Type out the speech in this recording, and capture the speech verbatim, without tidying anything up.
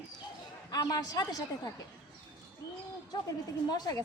আমার সাথে সাথে থাকে। উম, চোখের ভিতরে কি মশা গেছে?